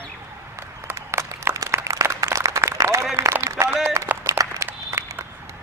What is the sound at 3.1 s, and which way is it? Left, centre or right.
Run, right.